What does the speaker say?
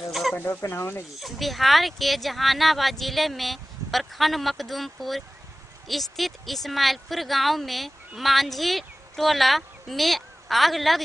बिहार के जहानाबाद जिले में प्रखंड मखदुमपुर स्थित इस्माइलपुर गांव में मांझी टोला में आग लग।